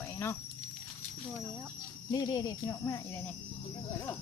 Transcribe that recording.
เนาะ บ่แล้ว เด้เด้เด้พี่น้องมาอีกแล้วเนี่ย